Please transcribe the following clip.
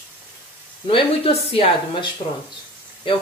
Não é muito asseado, mas pronto. É o